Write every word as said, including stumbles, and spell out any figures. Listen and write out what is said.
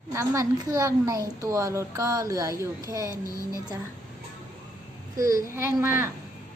น้ำมันเครื่องในตัวรถก็เหลืออยู่แค่นี้นะจ๊ะ คือแห้งมาก